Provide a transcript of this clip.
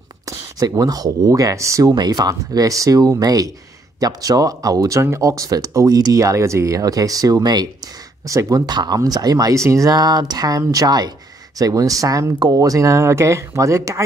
食碗好嘅燒味飯，OK，燒味入咗牛津 Oxford OED 啊呢個字，OK，燒味。食碗譚仔米線先啦，譚仔。食碗三哥先啦，OK，或者街。